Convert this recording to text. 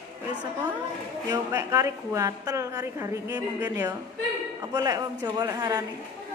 Wis apa? Ya mek kari guatel, kari garinge mungkin ya. Apa lek wong Jawa lek ngarani?